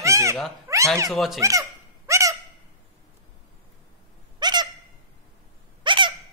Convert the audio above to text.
कीजिएगा। Thanks for watching.